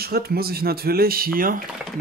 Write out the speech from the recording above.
Schritt muss ich natürlich hier